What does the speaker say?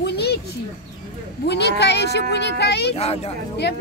Bunicii. Bunica e și bunica aici? Da, da. E.